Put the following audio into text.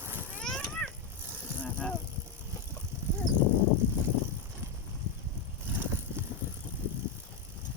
Aha.